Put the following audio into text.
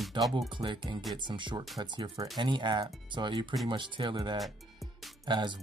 Double click and get some shortcuts here for any app. So you pretty much tailor that as